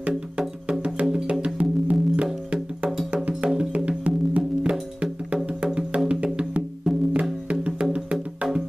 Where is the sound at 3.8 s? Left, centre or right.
Right.